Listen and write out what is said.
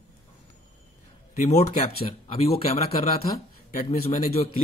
Remote capture, अभी वो camera कर रहा था, that means मैंने जो क्लिक।